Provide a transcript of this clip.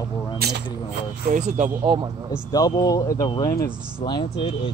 Double rim makes it even worse. Wait, it's a double. Oh my god. It's double. The rim is slanted. It